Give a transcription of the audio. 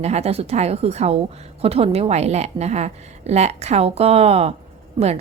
นะคะ แต่สุดท้ายก็คือเขาทนไม่ไหวแหละนะคะ และเขาก็เหมือน